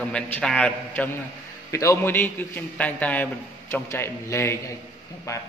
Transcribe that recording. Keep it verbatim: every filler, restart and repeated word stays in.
Comment ច្រើនអញ្ចឹងវីដេអូមួយនេះគឺខ្ញុំតែងតែចង់ចែករំលែកហើយខ្ញុំបាទ។